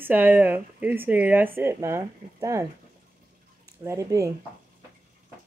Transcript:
So he said, that's it, man. It's done. Let it be.